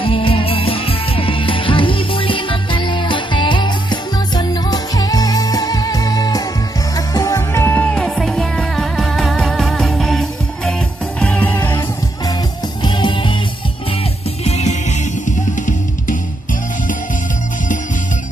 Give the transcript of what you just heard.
ให้บุหรี่มากันแล้วแต่ no สน no care ตัวแม่สยาม